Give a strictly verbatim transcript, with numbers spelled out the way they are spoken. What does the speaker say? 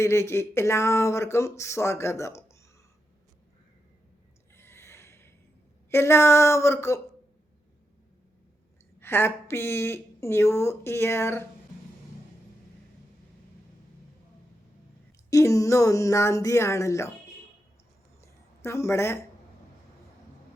ലേക്ക് എല്ലാവർക്കും സ്വാഗതം. എല്ലാവർക്കും happy new year. ഇന്ന് ഒന്നാം തീയതിയാണല്ലോ. നമ്മുടെ.